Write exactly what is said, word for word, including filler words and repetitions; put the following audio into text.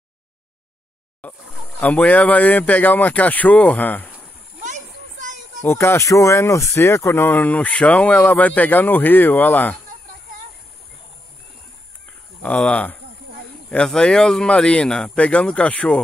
A mulher vai vir pegar uma cachorra. O cachorro é no seco, no, no chão, ela vai pegar no rio, olha lá. Olha lá. Essa aí é a Osmarina, pegando o cachorro.